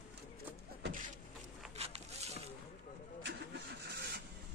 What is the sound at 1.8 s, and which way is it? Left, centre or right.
Zipper, right.